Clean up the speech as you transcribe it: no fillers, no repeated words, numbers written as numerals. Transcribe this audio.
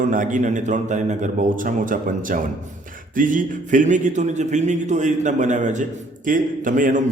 નાગિન અને ત્રણ તાલીના ગરબા ઓછામાં ઓછા 55. ત્રીજી ફિલ્મી ગીતોની, જે ફિલ્મી ગીતો એ રીતના બનાવ્યા છે કે તમે એનો.